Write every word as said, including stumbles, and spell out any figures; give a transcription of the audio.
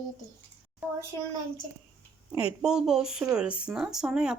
Evet, bol bol sür orasına. Sonra yap.